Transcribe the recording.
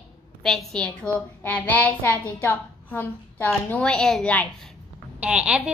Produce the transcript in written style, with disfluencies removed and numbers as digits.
Very true and very sad to home the new in life. And every.